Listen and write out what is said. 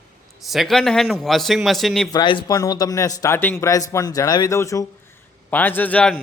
Second hand washing મશીનની price પણ હું તમને સ્ટાર્ટિંગ પ્રાઇસ પણ જણાવી દઉં છું, 5,000.